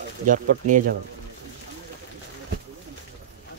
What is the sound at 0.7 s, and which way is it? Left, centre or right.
Speech, right.